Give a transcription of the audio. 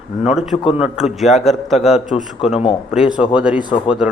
నడుచుకున్నట్లు జాగ్రత్తగా చూసుకొనుము. ప్రియ సహోదరి సహోదరులు.